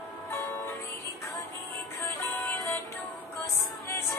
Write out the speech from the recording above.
मेरी खुली खुली लटों को सुलझा।